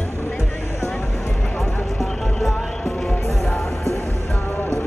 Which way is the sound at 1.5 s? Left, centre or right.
Centre.